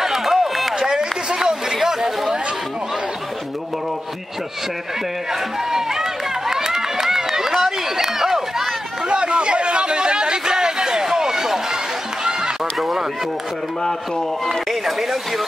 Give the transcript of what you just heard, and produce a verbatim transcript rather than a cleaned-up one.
Oh, c'hai venti secondi, ricordo. Numero diciassette. Brunori! Oh! Brunori, no, quello dovete andare riprendere! Guarda volante. Riconfermato. Mena, mena un tiro.